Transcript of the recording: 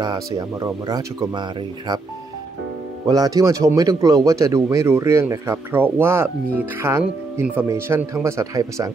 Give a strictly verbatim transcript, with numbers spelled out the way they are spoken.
ราสยามบรมราชกุมารีครับ เวลาที่มาชมไม่ต้องกลัวว่าจะดูไม่รู้เรื่องนะครับ เพราะว่ามีทั้ง information ทั้งภาษาไทยภาษา